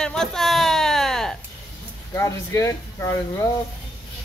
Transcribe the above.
What's up? God is good. God is love.